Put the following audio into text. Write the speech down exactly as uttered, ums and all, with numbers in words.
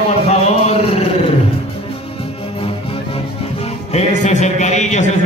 Por favor. Ese es el cariño, ese es